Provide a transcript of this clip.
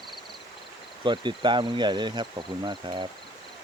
กดติดตามลุงใหญ่ด้วยนะครับ ขอบคุณมากครับ